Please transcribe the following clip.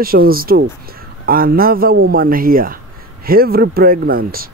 To another woman here, heavily pregnant.